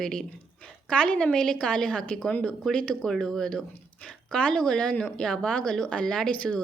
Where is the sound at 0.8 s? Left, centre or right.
Left.